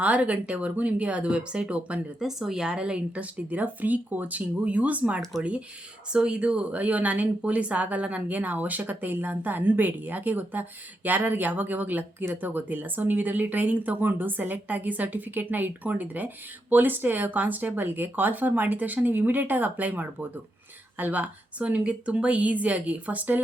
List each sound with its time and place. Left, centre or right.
0.0 s speech: right
2.1 s a woman's voice: centre
3.5 s speech: right